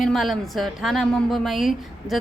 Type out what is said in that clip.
मालम छ। ठाणा मुंबई माई।